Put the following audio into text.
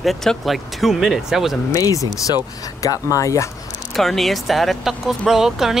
That took like 2 minutes. That was amazing. So, got my carne asada tacos, bro. Carne